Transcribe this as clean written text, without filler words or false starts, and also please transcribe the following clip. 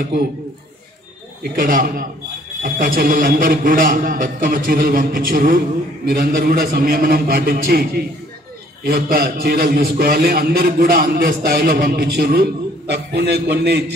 ఇక్కడ అక్క చెల్లెలందరికీ కూడా బతుకమ్మ చీరలు పంపించారు. మీరందరూ కూడా సంయమనం పాటించి ఈ యొక్క చీరలు తీసుకోవాలి. అందరికి కూడా అందే స్థాయిలో పంపించారు. తక్కువనే కొన్ని.